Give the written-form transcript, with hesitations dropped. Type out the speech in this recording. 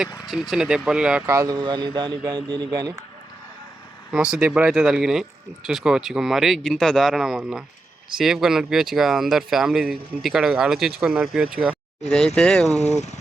చిన్న చిన్న దెబ్బలు కాలు కానీ దానికి కానీ దీనికి కానీ మస్తు దెబ్బలు అయితే తగిలినాయి, చూసుకోవచ్చు. ఇక మరీ గింత దారుణం అన్న, సేఫ్గా నడిపించచ్చుగా, అందరు ఫ్యామిలీ ఇంటికాడ ఆలోచించుకొని నడిపించచ్చుగా. ఇదైతే.